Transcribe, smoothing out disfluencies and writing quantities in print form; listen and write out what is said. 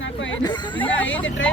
4, 5, ಇನ್ನ 5 ಟ್ರೈ.